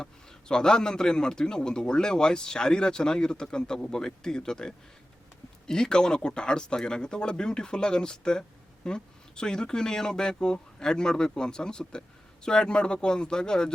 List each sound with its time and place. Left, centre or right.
0.0 s speech: centre